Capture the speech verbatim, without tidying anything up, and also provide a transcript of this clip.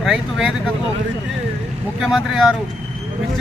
రైతు వేదికకు ముఖ్యమంత్రి గారు.